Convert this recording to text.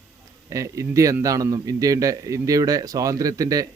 India എന്താണെന്നും ഇന്ത്യയുടെ സ്വാതന്ത്ര്യത്തിന്റെ.